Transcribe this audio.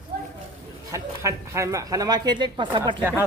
हनमा केले पसा बटला.